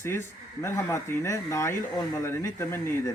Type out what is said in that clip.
Merhametine nail olmalarını temenni ederim.